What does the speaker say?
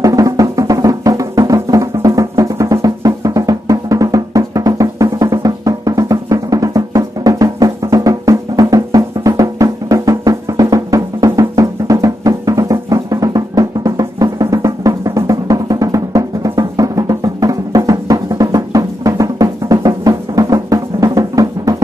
(no speech)